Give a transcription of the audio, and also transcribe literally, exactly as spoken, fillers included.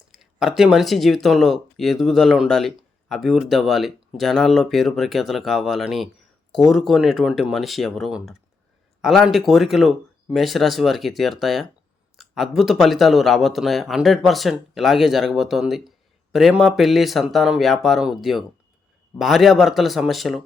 ప్రతి మనిషి జీవితంలో ఎదుగుదల ఉండాలి, అభివృద్ధి అవ్వాలి, జనాల్లో పేరు ప్రఖ్యాతలు కావాలని కోరుకునేటువంటి మనిషి ఎవరూ ఉండరు. అలాంటి కోరికలు మేషరాశి వారికి తీరుతాయా? అద్భుత ఫలితాలు రాబోతున్నాయా? హండ్రెడ్ పర్సెంట్ ఇలాగే జరగబోతోంది. ప్రేమ, పెళ్ళి, సంతానం, వ్యాపారం, ఉద్యోగం, భార్యాభర్తల సమస్యలు.